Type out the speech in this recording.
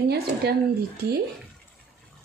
Ini sudah mendidih.